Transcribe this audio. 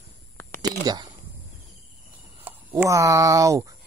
3. Wow.